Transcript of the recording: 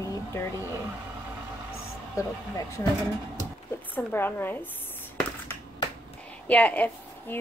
Dirty little convection oven. Get some brown rice. Yeah, if you